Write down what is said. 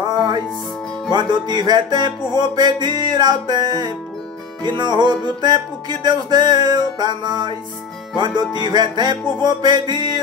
Quando eu tiver tempo, vou pedir ao tempo que não roube o tempo que Deus deu pra nós. Quando eu tiver tempo, vou pedir.